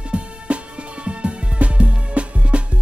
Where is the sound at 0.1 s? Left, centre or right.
Right.